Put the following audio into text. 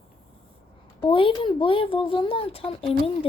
O evin bu ev olduğundan tam emin.